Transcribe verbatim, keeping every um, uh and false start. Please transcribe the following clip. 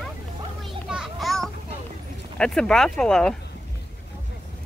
Actually, not elephant. That's a buffalo.